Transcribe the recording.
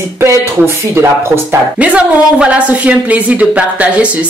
Hypertrophie de la prostate. Mes amours, voilà, ce fut un plaisir de partager ce